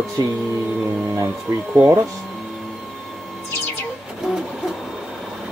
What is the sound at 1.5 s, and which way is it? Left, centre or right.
Speech, right.